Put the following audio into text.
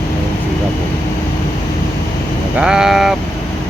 สีครับผม นะครับ